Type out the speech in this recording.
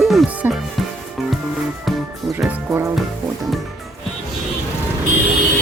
Дивимося. Уже скоро виходимо.